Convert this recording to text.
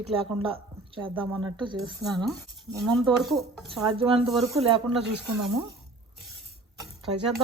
లేకుండా చేద్దామన్నట్టు చేస్తున్నాను. ఉన్నంత వరకు సాధ్యమైనంత వరకు లేకుండా చూసుకుందాము, ట్రై చేద్దాం.